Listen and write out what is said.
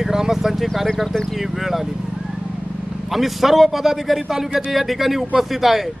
ग्रामस्थांची, कार्यकर्त्यांची ही वेळ आली. आम्ही सर्व पदाधिकारी तालुक्याचे या ठिकाणी उपस्थित आहे.